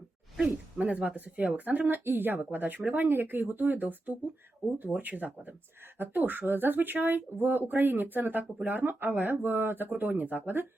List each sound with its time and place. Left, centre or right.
0.4 s speech: right